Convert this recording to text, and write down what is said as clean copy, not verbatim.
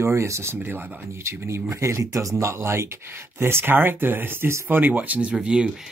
Furious or somebody like that on YouTube, and he really does not like this character. It's just funny watching his review.